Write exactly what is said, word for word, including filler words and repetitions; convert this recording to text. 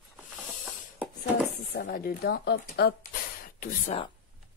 Ça aussi, ça va dedans. Hop, hop, tout ça.